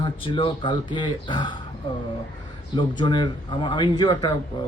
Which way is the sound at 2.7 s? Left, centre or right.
Centre.